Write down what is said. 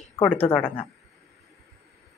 കൊടുത്തു തുടങ്ങാം.